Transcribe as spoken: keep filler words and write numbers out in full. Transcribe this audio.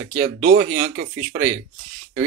Aqui é do Rian que eu fiz para ele. Eu